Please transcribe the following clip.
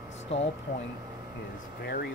Stall point is very